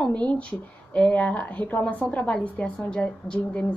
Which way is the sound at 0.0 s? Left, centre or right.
Centre.